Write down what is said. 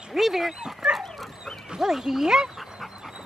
River. Willie here.